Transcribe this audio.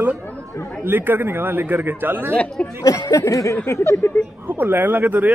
लिख करके निकलना, लिख करके चल। वो लाइन लगे तुरे।